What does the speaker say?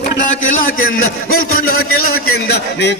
కిలా కింద, గోల్కొండ కిలా కింద నీ.